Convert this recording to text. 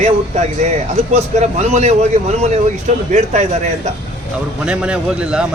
ಭಯ ಉಂಟಾಗಿದೆ, ಅದಕ್ಕೋಸ್ಕರ ಮನೆ ಮನೆ ಹೋಗಿ ಮನೆ ಮನೆ ಹೋಗಿ ಇಷ್ಟೊಂದು ಬೇಡ್ತಾ ಇದ್ದಾರೆ ಅಂತ. ಅವ್ರು ಮನೆ ಮನೆ ಹೋಗ್ಲಿಲ್ಲ.